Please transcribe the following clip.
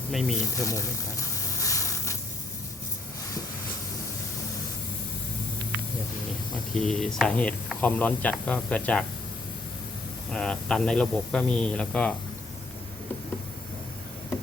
ไม่มีเทอร์โมไม่ตัน อย่างนี้บางทีสาเหตุคอมร้อนจัดก็เกิดจาก ตันในระบบก็มีแล้วก็